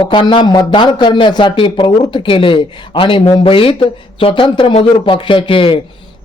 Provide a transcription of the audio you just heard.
लोकांना मतदान करण्यासाठी प्रवृत्त केले आणि मुंबईत स्वतंत्र मजूर पक्षाचे.